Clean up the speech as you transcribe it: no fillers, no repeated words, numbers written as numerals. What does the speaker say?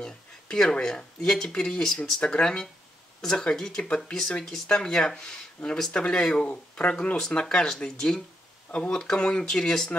Первое. Я теперь есть в Инстаграме. Заходите, подписывайтесь. Там я выставляю прогноз на каждый день. Вот, кому интересно.